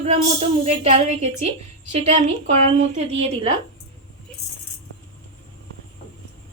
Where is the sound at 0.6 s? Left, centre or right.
Right.